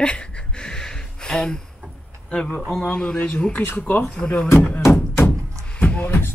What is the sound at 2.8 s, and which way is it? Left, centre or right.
Speech, left.